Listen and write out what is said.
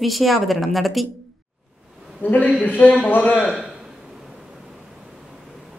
വിഷയാവതരണം നടത്തി. നിങ്ങൾ ഈ വിഷയം വളരെ